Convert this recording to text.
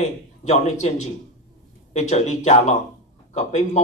Nco nej txiaj ntsig, es txawm li cas los kom peb Hmoob.